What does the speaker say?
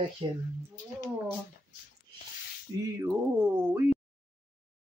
Bärchen. Oh. Oh.